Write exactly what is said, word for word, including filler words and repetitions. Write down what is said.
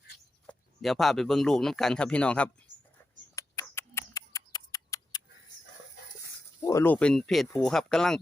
เดี๋ยวพาไปเบิ่งลูกน้ำกันครับพี่น้องครับ โอ้ลูกเป็นเพศผู้ครับกำลัง